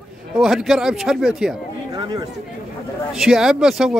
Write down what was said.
وهاد القرعة بشحال بعتيها؟ شي عام ما صور.